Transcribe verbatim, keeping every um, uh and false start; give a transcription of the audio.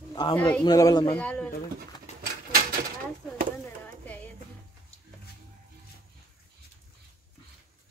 Ah, me, me lavar las manos.